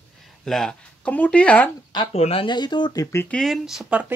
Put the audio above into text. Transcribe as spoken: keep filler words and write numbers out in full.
Lah, kemudian adonannya itu dibikin seperti